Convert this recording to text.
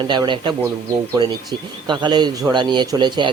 আমরা একটা বউ করে নিচ্ছি। কাঁকালের ঝোড়া নিয়ে চলেছে।